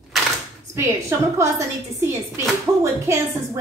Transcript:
Spirit, show me the cards I need to see and speak. Who would Cancer's